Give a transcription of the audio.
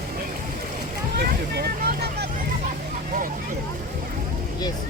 Yes.